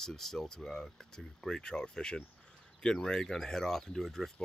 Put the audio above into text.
Still to great trout fishing. Getting ready, gonna head off and do a drift boat.